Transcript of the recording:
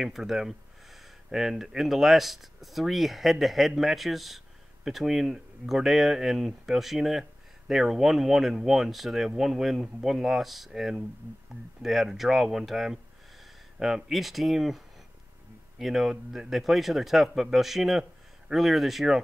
For them. And in the last three head-to-head matches between Gordea and Belshina, they are 1-1-1. So they have one win, one loss, and they had a draw one time. Each team, you know, they play each other tough, but Belshina earlier this year on